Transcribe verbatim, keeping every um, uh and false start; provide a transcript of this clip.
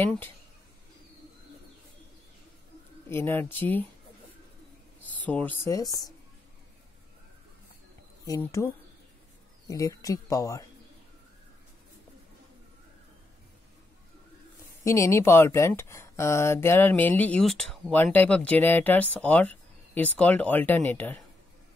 Energy sources into electric power. In any power plant, uh, there are mainly used one type of generators, or it's called alternator.